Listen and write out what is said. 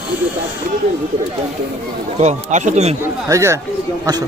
তো আসো তুমি, এই যে আসো।